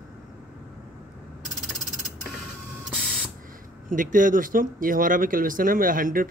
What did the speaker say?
देखते हैं दोस्तों, ये हमारा भी कैलकुलेशन है, मैं 100।